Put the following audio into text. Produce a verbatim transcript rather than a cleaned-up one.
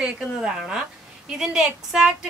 ക്കുന്നതാണ്. ഇതിന്റെ എക്സാക്ട്.